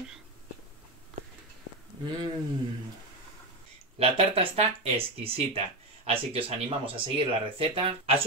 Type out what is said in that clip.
La tarta está exquisita, así que os animamos a seguir la receta, a